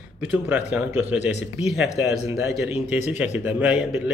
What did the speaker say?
Bütün praktikanı götürəcəksiniz. Bir həftə ərzində əgər intensiv şəkildə müəyyən bir